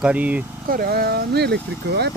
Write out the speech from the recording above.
Care? Care? Aia nu e electrică, aia.